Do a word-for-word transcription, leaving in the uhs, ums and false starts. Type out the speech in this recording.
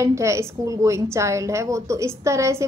है, school going child है वो, तो इस तरह से।